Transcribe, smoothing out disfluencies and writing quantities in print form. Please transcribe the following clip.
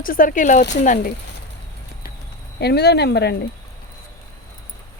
వచ్చేసరికి ఇలా వచ్చిందండి. 8వ నెంబర్ అండి.